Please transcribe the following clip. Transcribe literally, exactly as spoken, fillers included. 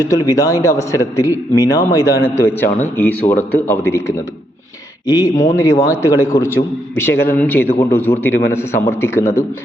ഹജ്ജത്തുൽ വിദാഇന്റെ അവസരത്തിൽ മിനാ മൈതാനത്ത് വെച്ചാണ് ഈ സൂറത്ത് അവതരിക്കുന്നത്. ഈ മൂന്ന് റിവായത്തുകളെക്കുറിച്ചും വിശകലനം ചെയ്തുകൊണ്ട് ഹുസൂർ തിരുമനസ് സമർത്ഥിക്കുന്നത്.